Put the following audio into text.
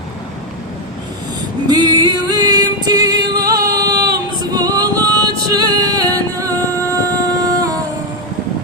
Білим тілом зволочена.